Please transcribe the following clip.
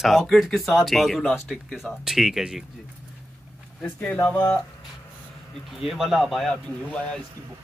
Pocket के साथ, बाजू लास्टिक के साथ। ठीक है जी। इसके अलावा एक ये वाला अबाया अभी न्यू आया, इसकी।